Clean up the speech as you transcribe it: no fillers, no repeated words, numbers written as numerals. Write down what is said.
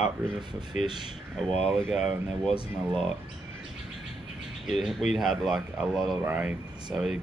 Upriver for fish a while ago and there wasn't a lot. We'd had like a lot of rain, so it